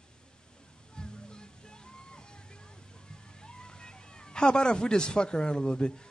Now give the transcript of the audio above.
How about if we just fuck around a little bit?